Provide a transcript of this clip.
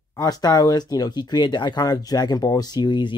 Art stylist, you know, he created the iconic Dragon Ball series.